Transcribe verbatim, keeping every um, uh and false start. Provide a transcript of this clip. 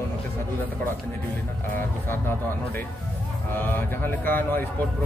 ᱱᱚᱛᱮ ᱥᱟᱫᱷᱩ ᱫᱟ ᱛᱟᱠᱚ ᱚᱲᱟᱜ ᱥᱮᱱ ᱤᱫᱤ ᱞᱮᱱᱟ ᱟᱨ ᱫᱚᱥᱟᱨ ᱫᱷᱟᱣ ᱫᱚ ᱱᱚᱰᱮ ᱡᱟᱦᱟᱸ ᱞᱮᱠᱟ ᱱᱚᱣᱟ ᱥᱯᱳᱨᱴ।